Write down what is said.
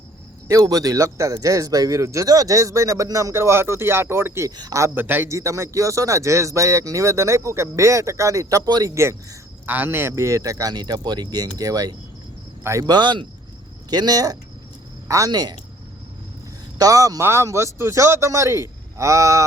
એવું બધું લખતા હતા જયેશભાઈ વિરુદ્ધ. જોજો, જયેશભાઈને બદનામ કરવા હાટુથી આ ટોળકી. આ બધાય જી તમે કહો છો ને, જયેશભાઈ એક નિવેદન આપ્યું કે 2 ટકાની ટપોરી ગેંગ. આને 2 ટકાની ટપોરી ગેંગ કહેવાય ભાઈબંધ? કેને આને? તમામ વસ્તુ છે હો તમારી. હા.